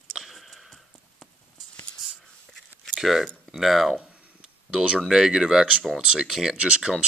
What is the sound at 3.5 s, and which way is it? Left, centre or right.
Speech, centre.